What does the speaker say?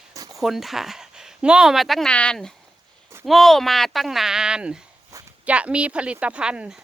คนไทยโง่มาตั้งนาน โง่มาตั้งนาน จะมีผลิตภัณฑ์